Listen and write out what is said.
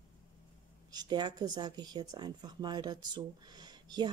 Stärke, sage ich jetzt einfach mal dazu. Hier